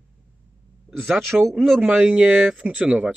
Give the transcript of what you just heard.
zaczął normalnie funkcjonować.